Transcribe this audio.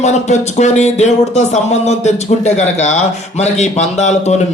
మనం పెంచుకొని దేవుడితో సంబంధం తెంచుకుంటే కనుక మనకి ఈ బంధాలతో.